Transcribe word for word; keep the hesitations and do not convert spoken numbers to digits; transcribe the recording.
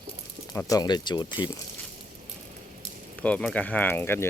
เราต้องได้จูดทิ่ม เพราะมันก็ห่างกันอยู่.